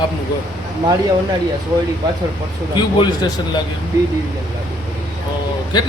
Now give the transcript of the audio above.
આપનું ઘર? માળિયા વનાળિયા સોયડી પાછળ પરસોત્તમ. કયું પોલીસ સ્ટેશન લાગે? બી ડિવિઝન લાગુ પડે. કેટલી?